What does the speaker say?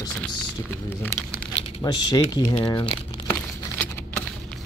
For some stupid reason. My shaky hand.